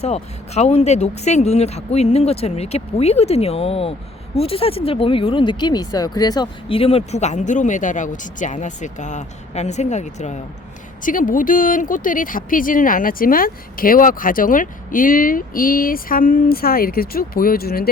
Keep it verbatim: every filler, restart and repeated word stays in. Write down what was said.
가운데 녹색 눈을 갖고 있는 것처럼 이렇게 보이거든요. 우주 사진들 보면 이런 느낌이 있어요. 그래서 이름을 북안드로메다라고 짓지 않았을까라는 생각이 들어요. 지금 모든 꽃들이 다 피지는 않았지만 개화 과정을 일, 이, 삼, 사 이렇게 쭉 보여주는데.